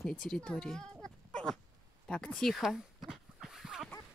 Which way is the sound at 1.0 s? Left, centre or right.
Centre.